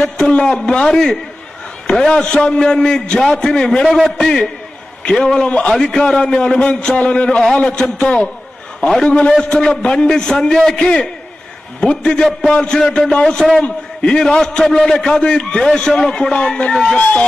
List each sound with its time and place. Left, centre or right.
0.0 s a man's voice: centre
8.8 s a man's voice: centre